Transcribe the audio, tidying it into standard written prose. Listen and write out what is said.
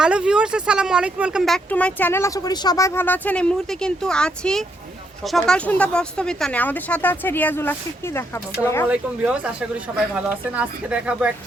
Hello viewers, আসসালামু আলাইকুম, welcome back to my channel. আশা করি সবাই ভালো আছেন। এই মুহূর্তে কিন্তু আছি সকাল সন্ধ্যা বস্ত্রবিতানে। আমাদের সাথে আছে রিয়াজুল। আজকে কি দেখাবো? আসসালামু আলাইকুম ভিউয়ার্স, আশা করি সবাই ভালো আছেন। আজকে দেখাবো এক